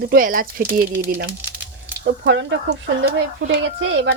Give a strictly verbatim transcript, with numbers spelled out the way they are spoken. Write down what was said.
দুটো এলাচ ফেটিয়ে দিয়ে দিলাম। তো ফোড়নটা খুব সুন্দরভাবে ফুটে গেছে। এবার।